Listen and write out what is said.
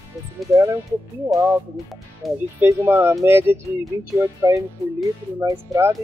O consumo dela é um pouquinho alto, né? A gente fez uma média de 28 km por litro na estrada.